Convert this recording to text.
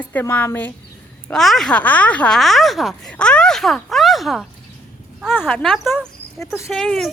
মা মেয়ে। আহা আহা আহা আহা আহা আহা, না তো এ তো সেই।